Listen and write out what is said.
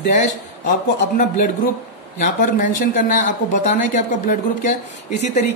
Dash, आपको अपना blood group यहाँ पर मेंशन करना है, आपको बताना है कि आपका ब्लड ग्रुप क्या है। इसी तरीके।